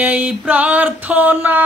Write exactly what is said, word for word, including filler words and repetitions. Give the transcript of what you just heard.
এই প্রার্থনা।